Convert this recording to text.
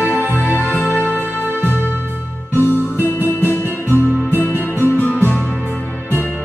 (no speech)